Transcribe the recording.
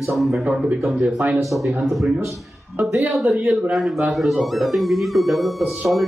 Some went on to become the finest of the entrepreneurs. But they are the real brand ambassadors of it. I think we need to develop a solid